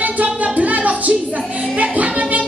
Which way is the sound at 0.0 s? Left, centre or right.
Right.